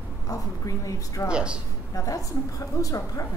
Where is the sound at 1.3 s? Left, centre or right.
Centre.